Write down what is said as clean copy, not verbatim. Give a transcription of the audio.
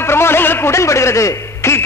பிரமாணங்களுக்கு உடன்படுகிறது.